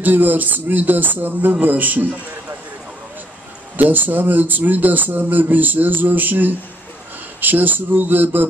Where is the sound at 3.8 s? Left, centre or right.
Right.